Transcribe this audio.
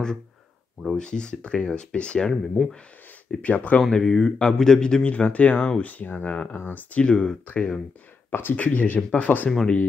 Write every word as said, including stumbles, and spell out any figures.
Bon, là aussi, c'est très euh, spécial, mais bon. Et puis après, on avait eu Abu Dhabi deux mille vingt et un, aussi un, un, un style très euh, particulier. J'aime pas forcément les,